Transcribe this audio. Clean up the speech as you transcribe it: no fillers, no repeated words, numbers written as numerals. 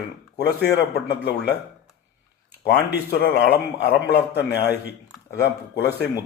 குலசேகரப்பட்டினத்தில் உள்ள பாண்டீஸ்வரர் அறம் வளர்த்த நாயகி, அதான் குலசை.